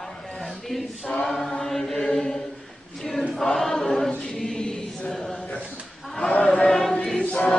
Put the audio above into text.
I have decided to follow Jesus. I have decided.